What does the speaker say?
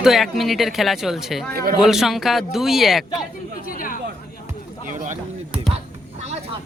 তো 1 মিনিটের খেলা চলছে, গোল সংখ্যা 2-1।